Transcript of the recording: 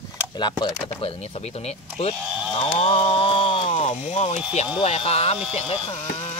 เวลาเปิดก็จะเปิดตรงนี้สวิตช์ตรงนี้ปึ๊ดอ๋อ มั่วมีเสียงด้วยครับมีเสียงด้วยครั